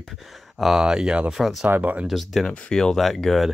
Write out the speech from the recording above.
Yeah, the front side button just didn't feel that good.